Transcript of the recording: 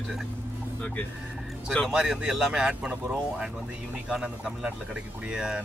Okay. So இந்த மாதிரி வந்து எல்லாமே ஆட் பண்ண போகிறோம். அண்ட் வந்து யூனிக்கான அந்த தமிழ்நாட்டில் கிடைக்கக்கூடிய.